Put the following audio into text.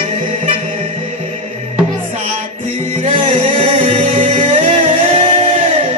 ସାଥୀ ରେ।